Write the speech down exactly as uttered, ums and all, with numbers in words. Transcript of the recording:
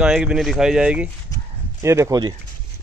एक भी नहीं दिखाई जाएगी। ये देखो जी।